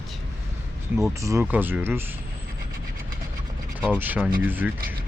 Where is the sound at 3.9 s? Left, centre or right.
Centre.